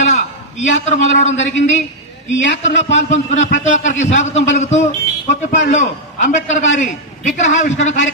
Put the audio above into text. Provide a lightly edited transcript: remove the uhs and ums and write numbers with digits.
ఈ యాత్ర మొదలవడం జరిగింది. ఈ యాత్రలో పాల్పంచుకున్న ప్రతి ఒక్కరికి స్వాగతం పలుకుతూ కొక్కిపాడులో అంబేద్కర్ గారి విగ్రహావిష్కరణ కార్యక్రమం.